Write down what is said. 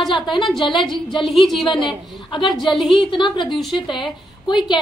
जाता है ना, जल ही जीवन है। अगर जल ही इतना प्रदूषित है, कोई।